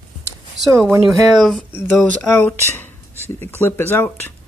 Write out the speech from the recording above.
So when you have those out, see the clip is out.